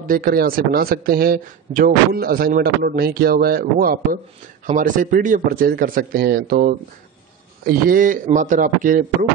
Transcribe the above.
देखकर यहाँ से बना सकते हैं। जो full assignment upload नहीं किया हुआ है वो आप हमारे से PDF purchase कर सकते हैं। तो ये मात्र आपके प्रूफ।